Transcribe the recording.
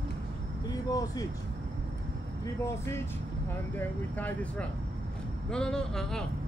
Three balls each. Three balls each, and then we tie this round. No, no, no.